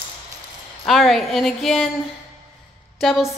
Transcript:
All right, and again, double